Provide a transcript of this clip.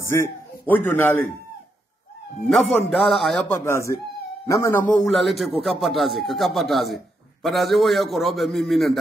O jonale. Na fon dala a ya partager. Na mena mo wula lete ko ka partager, ka partager. Partager wo ya koro be mi minen.